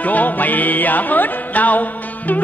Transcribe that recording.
Cho mày hết đau.